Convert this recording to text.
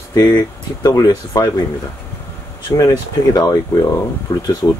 스틱 TWS5입니다. 측면에 스펙이 나와 있고요. 블루투스.